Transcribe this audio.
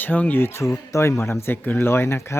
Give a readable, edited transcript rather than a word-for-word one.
ช่อง YouTube ต้อยหมอลำใจเกินร้อยนะครับ